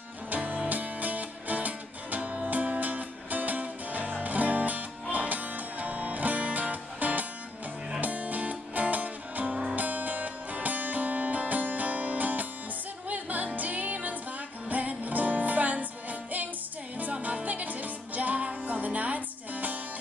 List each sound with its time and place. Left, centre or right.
0.3 s music: right